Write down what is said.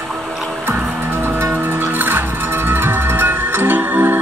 (no speech)